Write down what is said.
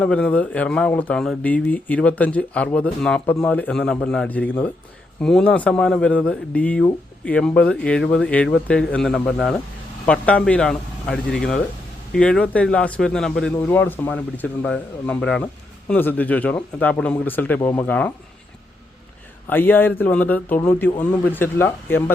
വരുന്നത് എറണാകുളത്താണ്. DV 256044 എന്ന നമ്പറിനാണ് അടിച്ചിരിക്കുന്നത്. മൂന്നാം സമ്മാനം വരുന്നത് DU 807077 എന്ന നമ്പറിനാണ്. പട്ടാമ്പിയിലാണ് അടിച്ചിരിക്കുന്നത്. ഈ 77 ലാസ്റ്റ് വരുന്ന നമ്പറിൽ നിന്ന് ഒരുപാട് സമ്മാനം പിടിച്ചിട്ടുണ്ട നമ്പറാണ്. ഒന്ന് ശ്രദ്ധിച്ച് വെച്ചോണം. അപ്പോൾ നമുക്ക് റിസൾട്ടേ പോകുമ്പോൾ കാണാം. 5000-ൽ വന്നിട്ട് 91 പിടിച്ചിട്ടില്ല.